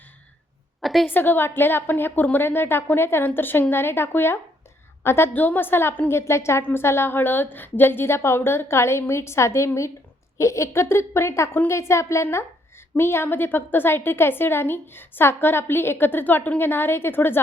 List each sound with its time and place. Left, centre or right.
0.8 s a sound: centre
1.0 s a woman's voice: left
5.3 s a woman's voice: left